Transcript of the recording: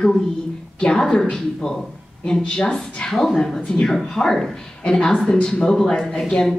Gather people and just tell them what's in your heart and ask them to mobilize. Again,